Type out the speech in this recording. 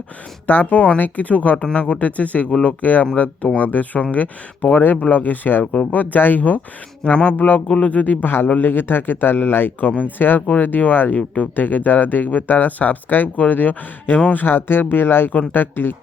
তারপর অনেক কিছু ঘটনা ঘটেছে, সেগুলোকে আমরা তোমাদের সঙ্গে পরের ব্লগে শেয়ার করব। যাই হোক, আমার ব্লগগুলো যদি ভালো লেগে থাকে তাহলে like, comment, share করে দিও। আর ইউটিউব থেকে যারা দেখবে তারা সাবস্ক্রাইব করে দিও এবং সাথে বেল আইকনটা ক্লিক।